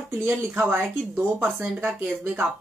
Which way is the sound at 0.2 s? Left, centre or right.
Right.